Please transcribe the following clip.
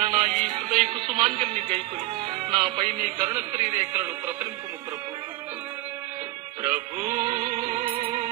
నా ఈ హృదయ కుసుమాంజలిని గైకుని నాపై నీ కరుణశ్రీ రేఖలను ప్రసరింపుము ప్రభు. ప్రభు.